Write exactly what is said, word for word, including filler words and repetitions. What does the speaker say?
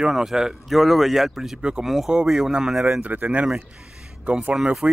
O sea, yo lo veía al principio como un hobby, una manera de entretenerme. Conforme fui